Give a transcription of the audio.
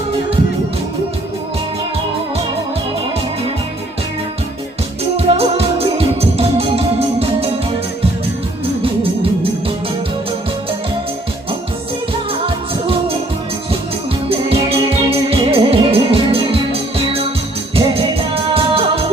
억새가 춤추네.